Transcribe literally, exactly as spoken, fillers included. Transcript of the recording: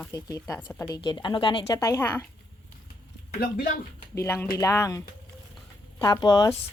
Makikita sa paligid. Ano gani dyan tay ha? Bilang-bilang. Bilang-bilang. Tapos,